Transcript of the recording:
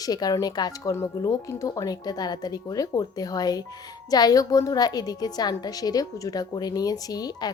সে কারণে কাজকর্মগুলোও কিন্তু অনেকটা তাড়াতাড়ি করে করতে হয়। যাই হোক বন্ধুরা, এদিকে চানটা সেরে পুজোটা করে নিয়েছি।